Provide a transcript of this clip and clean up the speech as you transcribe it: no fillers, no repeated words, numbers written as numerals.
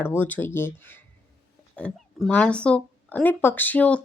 જોઈએ. માણસો અને પક્ષીઓ.